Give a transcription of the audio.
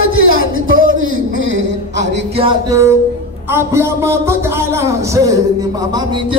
Jìyà nítorí mi, Àríkẹ́ Adé, abiyamọ tó jà láǹṣe ni màmá mi jẹ́.